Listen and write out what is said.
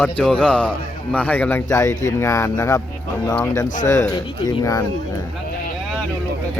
โจก็มาให้กำลังใจทีมงานนะครับน้องๆแดนเซอร์ทีมงาน